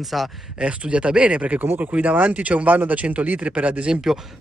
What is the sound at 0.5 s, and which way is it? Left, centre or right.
Speech, right.